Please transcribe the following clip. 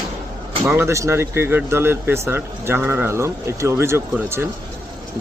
বাংলাদেশ নারী ক্রিকেট দলের পেসার জাহানারা আলম একটি অভিযোগ করেছেন।